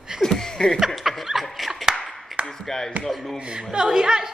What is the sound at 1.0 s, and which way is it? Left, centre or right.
Speech, centre.